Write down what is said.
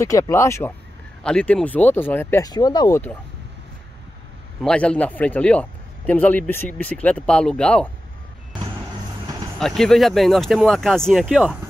Aqui é plástico, ó. Ali temos outras, ó, é pertinho uma da outra, ó. Mais ali na frente ali, ó. Temos ali bicicleta para alugar, ó. Aqui, veja bem, nós temos uma casinha aqui, ó.